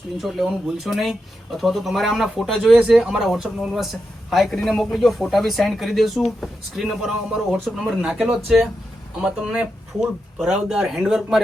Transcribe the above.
Screenshot લેવાનું ભૂલશો નહીં, અથવા તો તમારે આમના ફોટા જોઈએ છે, અમારા વોટ્સઅપ નંબરમાં હાઈ કરીને મોકલી દો, ફોટા બી સેન્ડ કરી દઈશું. સ્ક્રીન ઉપર અમારો વોટ્સઅપ નંબર નાખેલો જ છે. આમાં તમને ફૂલ ભરાવદાર હેન્ડવર્કમાં.